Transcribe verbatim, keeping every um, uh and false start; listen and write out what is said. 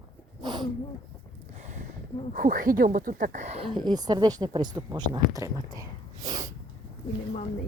Хух, ідемо, бо тут так і сердечний приступ можна отримати. І нема в неї.